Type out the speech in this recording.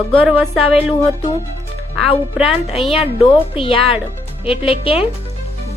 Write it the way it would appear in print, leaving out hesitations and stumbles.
નગર વસાવેલું હતું. આ ઉપરાંત અહીંયા ડોક યાર્ડ એટલે કે